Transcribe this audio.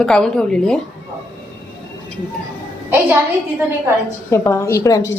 काढून ठेवलेली आहे. ठीक आहे. ए जान्हवी, तिथं नाही काढायची. हे पहा, इकडे आमची.